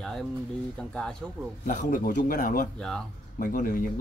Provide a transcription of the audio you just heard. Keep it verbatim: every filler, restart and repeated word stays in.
Dạ em đi tăng ca suốt luôn. Là không được ngồi chung cái nào luôn. Dạ. Mình có được những.